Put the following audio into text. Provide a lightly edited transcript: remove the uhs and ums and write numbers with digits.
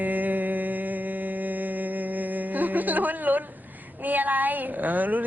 ลุ้นลุ้นมีอะไร เออรู้